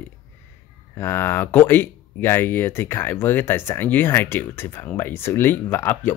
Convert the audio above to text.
cố ý gây thiệt hại với cái tài sản dưới 2 triệu thì phải bị xử lý và áp dụng.